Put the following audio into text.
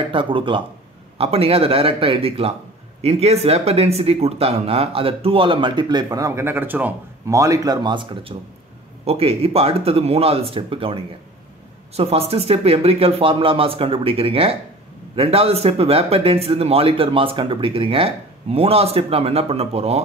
டைரெக்டாக கொடுக்கலாம். அப்போ நீங்கள் அதை டைரெக்டாக எழுதிக்கலாம். In case vapour density கொடுத்தாங்கன்னா அதை 2ஆல் மல்டிப்ளை பண்ணால் நமக்கு என்ன கிடைச்சிரும்? மாலிகுலர் மாஸ் கிடைச்சிரும். ஓகே, இப்போ அடுத்தது மூணாவது ஸ்டெப்பு கவனிங்க. So first step empirical formula mass கண்டுபிடிக்கிறீங்க. ரெண்டாவது step vapour density molecular mass கண்டுபிடிக்கிறீங்க. மூணாவது ஸ்டெப் நாம் என்ன பண்ண போகிறோம்?